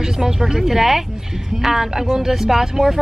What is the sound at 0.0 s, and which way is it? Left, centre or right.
Speech, centre.